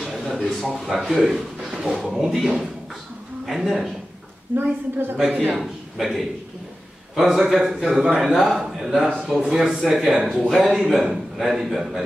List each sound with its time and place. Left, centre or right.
0.0 s a sound: centre
0.5 s a man's voice: centre
1.7 s a sound: centre
2.0 s a man's voice: centre
4.5 s a woman's voice: right
5.5 s a man's voice: centre